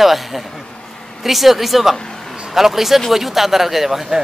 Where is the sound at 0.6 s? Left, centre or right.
Centre.